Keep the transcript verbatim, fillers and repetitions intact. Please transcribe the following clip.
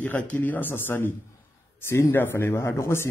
I xa keli, i xa sa sali. Senda fala i ba doxo.